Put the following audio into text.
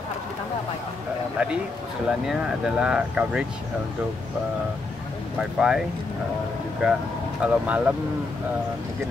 Harus ditambah apa ya? Tadi usulannya adalah coverage untuk WiFi, juga kalau malam mungkin.